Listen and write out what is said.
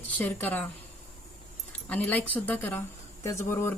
Share करा आणि लाईकसुद्धा करा. त्याचबरोबर.